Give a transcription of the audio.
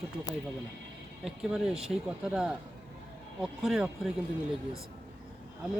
টোকাই পাবে না। একেবারে সেই কথাটা অক্ষরে অক্ষরে কিন্তু মিলে গিয়েছে। আমরা।